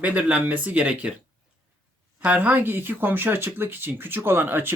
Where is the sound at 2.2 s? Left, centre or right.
Right.